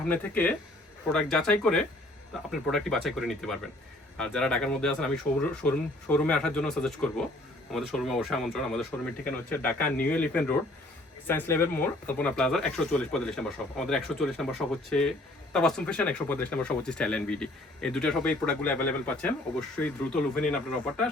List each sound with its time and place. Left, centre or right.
0.1 s speech: centre